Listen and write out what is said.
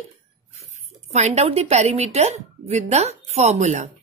find out the perimeter with the formula.